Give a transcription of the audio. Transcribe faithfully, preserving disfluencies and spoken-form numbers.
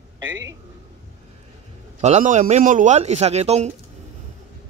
¿Sí? Estoy hablando en el mismo lugar y saquetón.